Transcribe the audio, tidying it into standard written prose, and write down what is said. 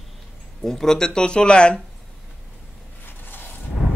Un protector solar.